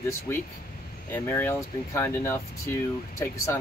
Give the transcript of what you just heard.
This week, and Maryellen's been kind enough to take us on